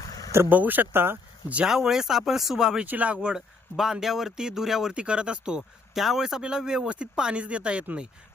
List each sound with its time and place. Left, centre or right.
0.5 s speech: right
1.6 s speech: centre
2.8 s speech: right
3.2 s a man's voice: centre
4.9 s speech: centre